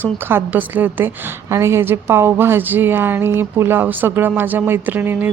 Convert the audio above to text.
खात बसले होते. आणि हे जे पावभाजी आणि पुलाव सगळं माझ्या मैत्रिणीने.